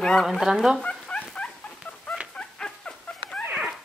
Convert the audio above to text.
Que va entrando.